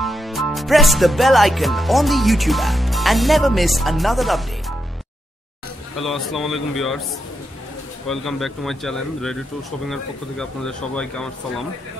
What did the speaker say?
Press the bell icon on the YouTube app and never miss another update. Hello, আসসালামু আলাইকুম viewers, welcome back to my channel ready to shopping এর পক্ষ থেকে আপনাদের সবাইকে আমার সালাম।